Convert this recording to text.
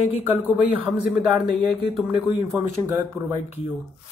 कि कल को भाई हम जिम्मेदार नहीं है कि तुमने कोई इन्फॉर्मेशन गलत प्रोवाइड की हो।